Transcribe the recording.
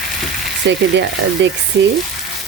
চেখে দেখছি।